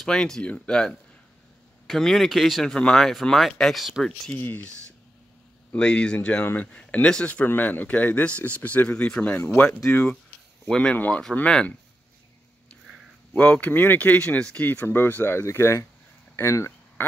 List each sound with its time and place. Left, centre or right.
0.0 s speech: centre
2.6 s speech: centre
4.4 s speech: left
5.8 s speech: centre
6.4 s speech: left
6.7 s speech: centre
7.4 s speech: left
10.7 s speech: centre
13.3 s speech: left
15.4 s speech: left